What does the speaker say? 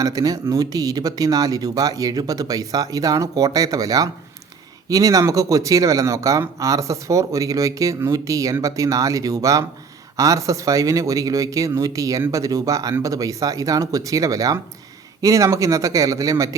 ത്തിന് 124 രൂപ 70 പൈസ. ഇതാണ് കോട്ടയത്തെ വില. ഇനി നമുക്ക് കൊച്ചിയിലെ വില നോക്കാം. RSS 4 ഒരു കിലോയ്ക്ക് 184 രൂപ. RSS 5-ന് ഒരു കിലോയ്ക്ക് 180 രൂപ 50 പൈസ. ഇതാണ് കൊച്ചിയിലെ വില. ഇനി നമുക്ക് ഇന്നത്തെ കേരളത്തിലെ മറ്റ്